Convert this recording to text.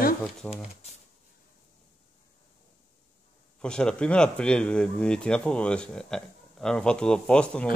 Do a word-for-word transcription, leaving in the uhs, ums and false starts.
Fortuna. Forse era prima aprire il bigliettino, dopo eh, hanno fatto l'opposto, non.